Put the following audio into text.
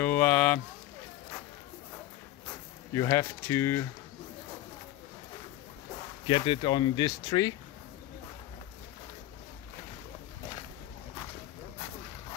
So you have to get it on this tree.